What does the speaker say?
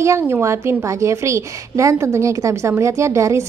Yang nyuapin Pak Jeffrey. Dan tentunya kita bisa melihatnya dari